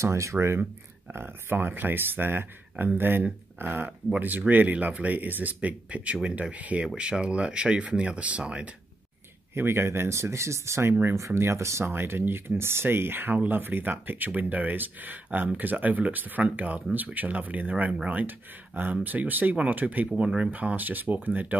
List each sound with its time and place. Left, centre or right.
0.0 s speech: right
1.1 s speech: right
9.5 s speech: right
11.1 s speech: right
20.1 s speech: centre